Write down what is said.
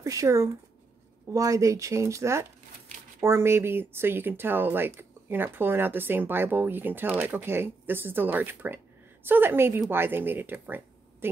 For sure why they changed that. Or maybe so you can tell, like, you're not pulling out the same Bible. You can tell, like, okay, this is the large print. So that may be why they made it different.